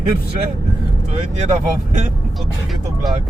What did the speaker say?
Pierwsze to nie dawałbym, po drugie to Black.